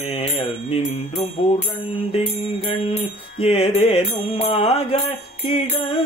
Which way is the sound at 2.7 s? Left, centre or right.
Left.